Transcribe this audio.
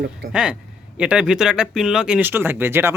হ্যাঁ, এটার ভিতরে একটা pin lock install থাকবে, যেটা।